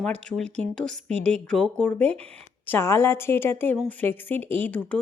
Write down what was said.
তোমার চুল কিন্তু স্পিডে গ্রো করবে। চাল আছে এটাতে এবং ফ্লেক্সিড, এই দুটো।